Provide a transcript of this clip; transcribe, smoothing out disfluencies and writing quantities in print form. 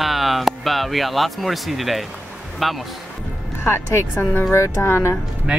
But we got lots more to see today. Vamos. Hot takes on the road to Hana.